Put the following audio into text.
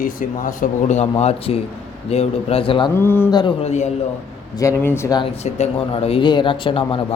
తీసి మహాసభకుడుగా మార్చి దేవుడు ప్రజలందరి హృదయాల్లో జన్మించడానికి సిద్ధంగా ఉన్నాడు. ఇదే రక్షణ మన.